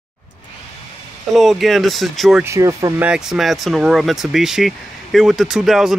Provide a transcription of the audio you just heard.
Hello again, this is George here from Max Matson Aurora Mitsubishi, here with the 2000.